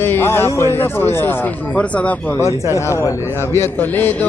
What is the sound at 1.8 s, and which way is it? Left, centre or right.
Speech, centre.